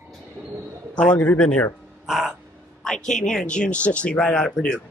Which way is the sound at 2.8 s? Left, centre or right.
Centre.